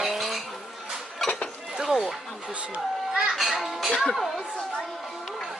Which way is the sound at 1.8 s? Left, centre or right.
Centre.